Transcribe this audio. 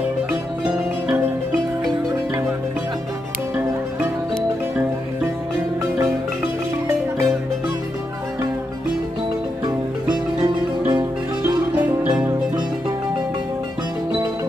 (no speech)